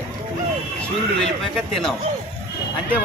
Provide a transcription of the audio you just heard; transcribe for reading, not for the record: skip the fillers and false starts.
సూర్యుడు వెళ్ళిపోయాక తినవు. అంటే.